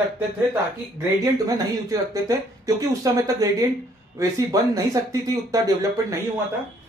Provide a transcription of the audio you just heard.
रखते थे ताकि ग्रेडियंट में नहीं रुचि रखते थे, क्योंकि उस समय तक ग्रेडियंट वैसी बन नहीं सकती थी, उतना डेवलपमेंट नहीं हुआ था।